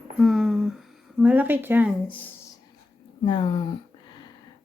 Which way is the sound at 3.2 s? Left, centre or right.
Centre.